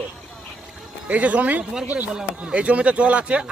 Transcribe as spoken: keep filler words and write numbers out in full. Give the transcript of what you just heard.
এই যে জমি, এই জমিতে জল আছে।